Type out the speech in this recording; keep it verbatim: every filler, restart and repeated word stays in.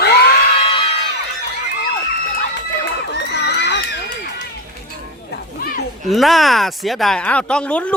น่าเสียดายอ้าวต้องลุ้น.